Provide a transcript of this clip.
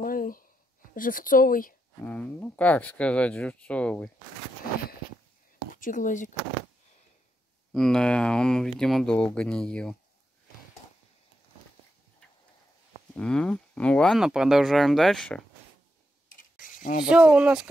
Нормальный. Живцовый. Ну, как сказать, живцовый. Пучеглазик. Да, он, видимо, долго не ел. Ну ладно, продолжаем дальше. Все у нас.